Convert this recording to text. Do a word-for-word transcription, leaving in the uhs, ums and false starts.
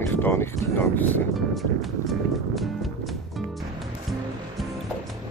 Ich da nicht hinaus.